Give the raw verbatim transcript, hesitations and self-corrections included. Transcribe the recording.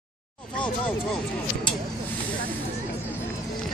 Hold, hold, hold, hold.